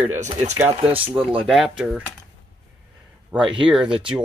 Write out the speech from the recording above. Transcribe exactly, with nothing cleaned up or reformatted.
Here it is. It's got this little adapter right here that you